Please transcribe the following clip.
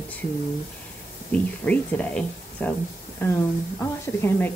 To be free today. So, oh, I should have came back.